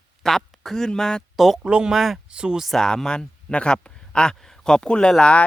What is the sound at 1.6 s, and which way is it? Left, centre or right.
Speech, right.